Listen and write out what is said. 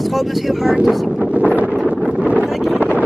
De stroom is heel hard, dus ik ga lekker.